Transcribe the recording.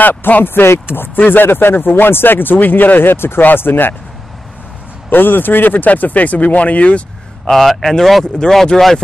Pump fake, freeze that defender for 1 second so we can get our hips across the net. Those are the three different types of fakes that we want to use, and they're all derived